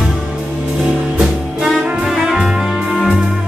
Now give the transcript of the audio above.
(no speech)